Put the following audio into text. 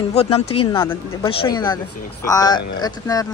Вот нам twin надо, большой не надо. А этот, наверное.